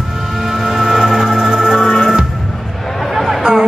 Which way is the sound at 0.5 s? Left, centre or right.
Centre.